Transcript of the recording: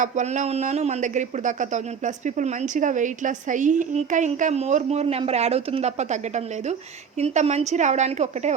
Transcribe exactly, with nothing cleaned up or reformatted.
Top వన్లో ఉన్నాను. మన దగ్గర ఇప్పుడు దాకా thousand plus people మంచిగా వెయిట్ లాస్ అయ్యి ఇంకా ఇంకా more more number add అవుతుంది తప్ప తగ్గటం లేదు. ఇంత మంచి రావడానికి ఒకటే.